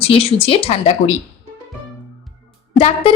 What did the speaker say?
সুঝিয়ে ঠান্ডা করি। ডাক্তারের।